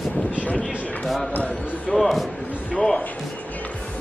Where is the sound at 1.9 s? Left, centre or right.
Centre.